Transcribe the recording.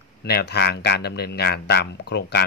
แนวทางการดำเนินงานตามโครงการ